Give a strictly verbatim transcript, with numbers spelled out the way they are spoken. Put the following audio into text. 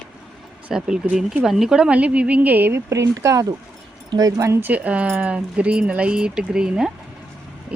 సాపిల్ గ్రీన్కి ఇవన్నీ కూడా మళ్ళీ వివింగ్, ఏవి ప్రింట్ కాదు. ఇంకా ఇది మంచి green, light green.